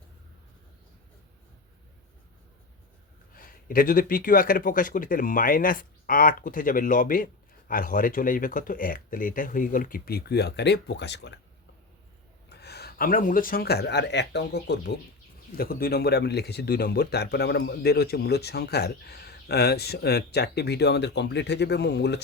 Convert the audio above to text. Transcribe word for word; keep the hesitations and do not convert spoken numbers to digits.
এটা যদি P Q আকারে প্রকাশ করি তাহলে মাইনাস আট কোথায় যাবে? লবে, আর হরে চলে আসবে কত? এক। তাহলে এটাই হয়ে গেল কি পি কিউ আকারে প্রকাশ করা। আমরা মূলদ সংখ্যার আর একটা অঙ্ক করব। দেখো দুই নম্বরে আমরা লিখেছি দুই নম্বর, তারপরে আমাদের হচ্ছে মূলদ সংখ্যার চারটে ভিডিও আমাদের কমপ্লিট হয়ে যাবে এবং মূলদ।